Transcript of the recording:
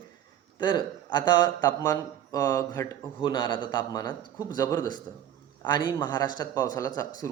तर आता तापमान घट होणार, आता तापमानात खूप जबरदस्त आणि महाराष्ट्रात पावसाला सुरू.